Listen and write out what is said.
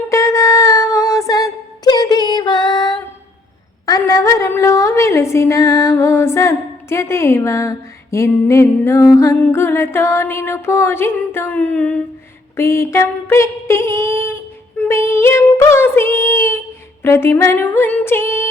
ఉంటదా ఓ సత్యదేవా. అన్నవరంలో వెలసిన ఓ సత్యదేవా, ఎన్నెన్నో హంగులతో నిన్ను పూజింతుం. పీఠం పెట్టి బియ్యం పోసి ప్రతిమను ఉంచి.